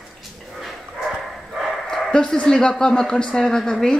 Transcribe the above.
Δώσ' της λίγο ακόμα κονσέρβα, Δαβίδ.